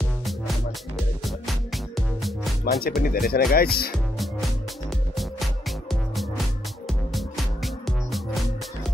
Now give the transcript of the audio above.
मान्छे पनि धेरै छैन गाइस।